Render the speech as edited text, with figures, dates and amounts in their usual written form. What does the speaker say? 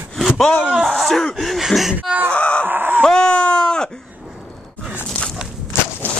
Oh, shoot! Ah!